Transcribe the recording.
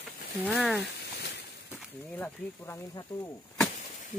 Nah. Ini lagi kurangin satu.